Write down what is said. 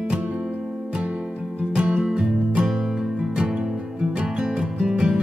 (no speech)